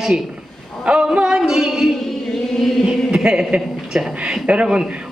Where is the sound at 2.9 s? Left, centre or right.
Centre.